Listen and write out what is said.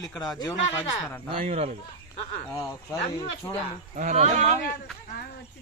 ఇక్కడ జీవనం సాగిస్తున్నారంట. ఒకసారి చూడండి. ఏమ్మా?